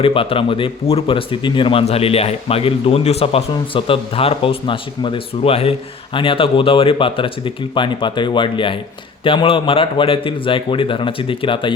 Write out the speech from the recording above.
पात्रामध्ये पूर परिस्थिती निर्माण झालेली आहे. मागील 2 दिवसापासून सततधार पाऊस नाशिकमध्ये सुरू आहे आणि आता गोदावरी पात्राची देखील पाणी पातळी वाढली आहे. त्यामुळं मराठवाड्यातील जायकवाडी धरणाची देखील आता.